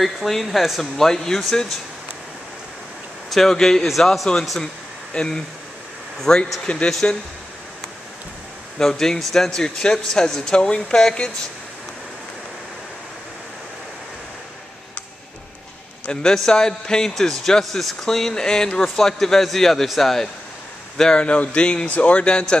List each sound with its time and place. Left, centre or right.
0.0 s speech: centre
0.9 s speech: centre
3.3 s speech: centre
5.1 s speech: centre
6.9 s speech: centre
8.7 s speech: centre
16.1 s speech: centre
21.0 s speech: centre